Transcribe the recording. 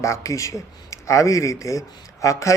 બાકી છે. આવી રીતે આખા.